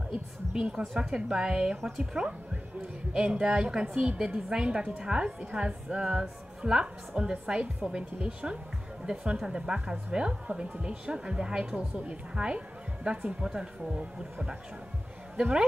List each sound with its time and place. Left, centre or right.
0.1 s a woman's voice: centre
1.8 s speech: centre
2.1 s a woman's voice: right
11.8 s speech: right